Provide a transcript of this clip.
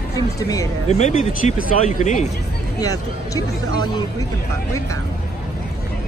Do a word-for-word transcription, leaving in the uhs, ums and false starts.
Seems to me it is. It may be the cheapest all you can eat. Yeah, it's the cheapest all you we can find, we found.